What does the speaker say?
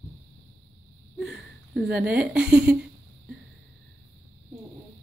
Is that it? Mm-mm.